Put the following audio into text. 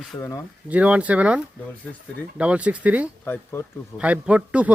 71 0171 663 663 5424। 5424।